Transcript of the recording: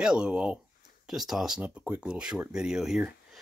Hello all, just tossing up a quick little short video here.